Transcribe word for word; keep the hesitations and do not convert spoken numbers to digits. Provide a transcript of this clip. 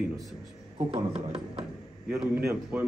Fino se osjećam. Koliko ona zarađuje? Ajde. Vjeruj mi, nemam pojma.